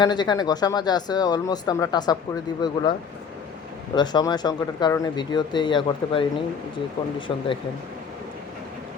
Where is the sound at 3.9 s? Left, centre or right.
Centre.